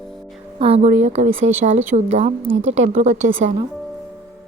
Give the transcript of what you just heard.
ఆ గుడి యొక్క విశేషాలు చూద్దాం. అయితే టెంపుల్కి వచ్చేసాను.